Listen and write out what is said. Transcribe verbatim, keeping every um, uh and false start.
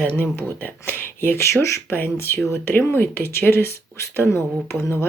Не буде. Якщо ж пенсію отримуєте через установу уповноваженого.